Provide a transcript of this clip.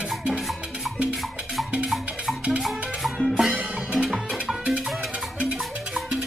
(no speech)